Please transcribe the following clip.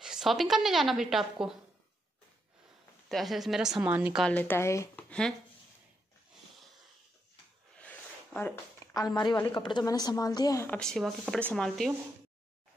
Shopping करने जाना बेटा आपको। तो ऐसे ऐसे मेरा सामान निकाल लेता है, हैं। और अलमारी वाले कपड़े तो मैंने संभाल दिए हैं, अब शिवा के कपड़े संभालती हूँ।